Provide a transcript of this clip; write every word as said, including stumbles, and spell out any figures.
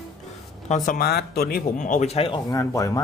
Tronsmart ตัวนี้ผมเอาไปใช้ออกงานบ่อยมาก